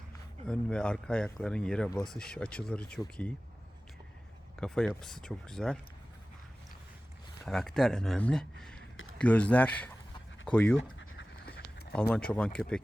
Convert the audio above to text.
Ön ve arka ayakların yere basış açıları çok iyi. Kafa yapısı çok güzel. Karakter önemli. Gözler koyu. Alman çoban köpek.